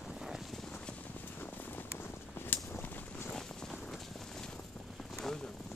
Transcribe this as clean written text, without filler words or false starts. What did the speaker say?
Hocam.